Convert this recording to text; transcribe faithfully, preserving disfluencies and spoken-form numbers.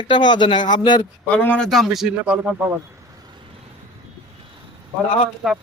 একটা পাওয়া যায় না আপনার। ভালো মালের দাম বেশি হলে ভালো মাল পাওয়া যায়। ভালো মালের দাম।